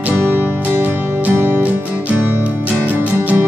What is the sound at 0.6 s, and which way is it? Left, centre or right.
Music, right.